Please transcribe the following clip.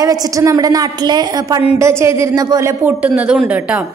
വെച്ചിട്ട് നമ്മുടെ നാട്ടിലെ പണ്ട് ചെയ്തിരുന്ന പോലെ പൂട്ടുന്നതും ഉണ്ട് കേട്ടോ.